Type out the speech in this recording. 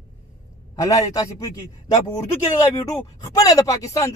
الله دې تاسو پوه کړي. دا په اردو کې دا ویډیو خپله د پاکستان.